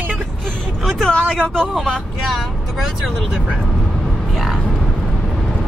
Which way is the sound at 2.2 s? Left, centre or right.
Centre.